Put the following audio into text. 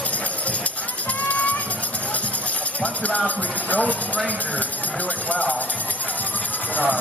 A bunch of athletes, no strangers to doing well in our